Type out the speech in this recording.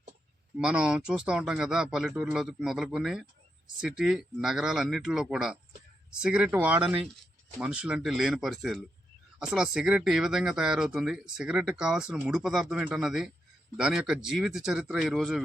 మనం చూస్తూ ఉంటాం కదా, పల్లెటూరులో మొదలుకొని సిటీ నగరాలన్నింటిలో కూడా సిగరెట్ వాడని మనుషులంటే లేని పరిస్థితులు. అసలు ఆ సిగరెట్ ఏ విధంగా తయారవుతుంది, సిగరెట్ కావాల్సిన ముడి పదార్థం ఏంటన్నది, దాని యొక్క జీవిత చరిత్ర ఈరోజు.